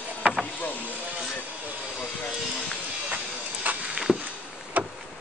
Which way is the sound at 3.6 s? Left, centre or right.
Right.